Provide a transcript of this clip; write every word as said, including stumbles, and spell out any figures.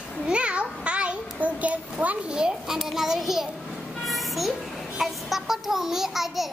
Now I will give one here and another here. See? As Papa told me, I did.